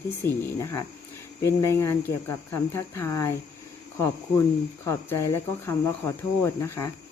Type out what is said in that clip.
ที่ 4 นะคะ เป็นใบงานเกี่ยวกับคำทักทาย ขอบคุณ ขอบใจและก็คำว่าขอโทษนะคะ